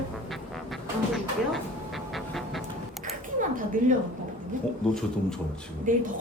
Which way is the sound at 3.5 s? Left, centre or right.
Right.